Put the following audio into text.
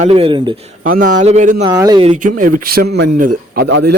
പേരുണ്ട്. ആ 4 പേര് നാളെ ആയിരിക്കും എവിക്ഷൻ വന്നത്. അതിൽ.